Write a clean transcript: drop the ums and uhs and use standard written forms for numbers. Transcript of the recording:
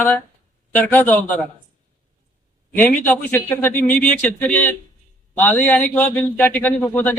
आहे, सरकार जबाबदार आहे. नेहमीच आपण शेतकऱ्यासाठी, मी बी एक शेतकरी आहे, माझंही अनेक वेळा बिल त्या ठिकाणी.